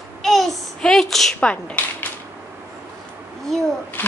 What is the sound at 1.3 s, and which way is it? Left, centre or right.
Speech, centre.